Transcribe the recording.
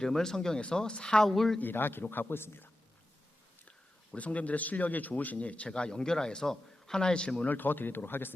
이름을 성경에서 사울이라 기록하고 있습니다. 우리 성도님들의 실력이 좋으시니 제가 연결하여서 하나의 질문을 더 드리도록 하겠습니다.